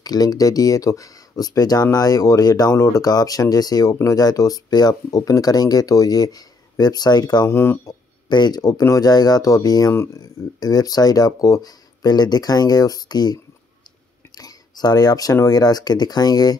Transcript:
Link दे दी है, तो उस पर जाना है और ये डाउनलोड का ऑप्शन जैसे ही ओपन हो जाए तो उस पर आप ओपन करेंगे तो ये वेबसाइट का home page open हो जाएगा। तो अभी हम वेबसाइट आपको पहले दिखाएंगे, उसकी सारे ऑप्शन वगैरह इसके दिखाएंगे।